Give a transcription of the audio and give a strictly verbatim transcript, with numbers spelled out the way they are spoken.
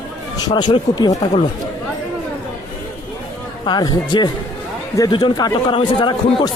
সরাসরি কুপিয়ে হত্যা করলো। আর যে যে দুজনকে আটক করা হয়েছে, যারা খুন করছে।